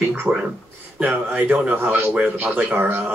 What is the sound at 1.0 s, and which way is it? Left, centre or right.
Speech, centre.